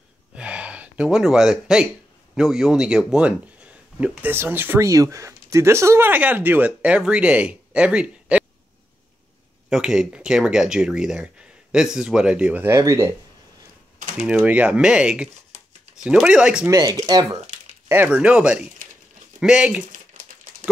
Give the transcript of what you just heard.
No wonder why they... Hey! No, you only get one. No, this one's for you. Dude, this is what I got to deal with every day. Okay, camera got jittery there. This is what I deal with every day. You know, we got Meg. So nobody likes Meg, ever. Ever, nobody. Meg!